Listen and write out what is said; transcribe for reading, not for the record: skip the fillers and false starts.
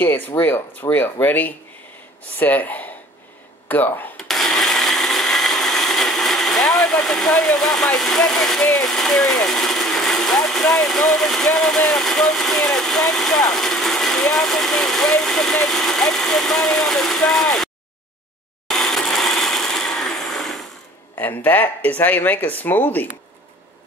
Okay, it's real. It's real. Ready, set, go. Now I'd like to tell you about my second day experience. Last night, an older gentleman approached me in a tank top. He offered me ways to make extra money on the side. And that is how you make a smoothie.